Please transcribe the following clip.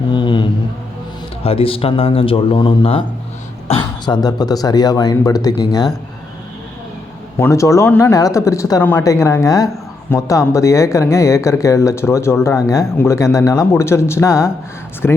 அதிர்ஷ்டம் தாங்க சொல்லணுன்னா. சந்தர்ப்பத்தை சரியாக பயன்படுத்திக்கிங்க. ஒன்று சொல்லணுன்னா நிலத்தை பிரித்து தர மாட்டேங்கிறாங்க. மொத்தம் 50 ஏக்கருங்க. ஏக்கருக்கு 7 லட்ச ரூபா சொல்கிறாங்க. உங்களுக்கு இந்த நிலம் பிடிச்சிருந்துச்சின்னா ஸ்க்ரீன்.